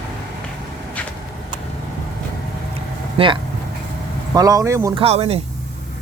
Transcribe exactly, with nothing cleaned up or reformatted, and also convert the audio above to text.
เนี่ย มาลองนี่หมุนเข้าไหมนี่